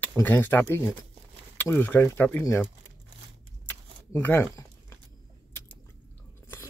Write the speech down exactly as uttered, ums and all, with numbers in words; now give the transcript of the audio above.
We can't stop eating it. We just can't stop eating them. We can't.